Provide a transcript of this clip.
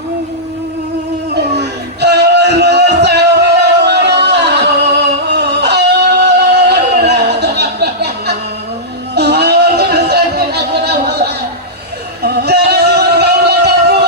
আমার বলার চাকরি লাগবে না। আমার কোনো চাকরি লাগবে না বলা। সারা জীবন কামলা।